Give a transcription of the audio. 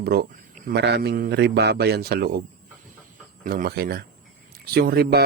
Bro, maraming rebaba yan sa loob ng makina. So yung.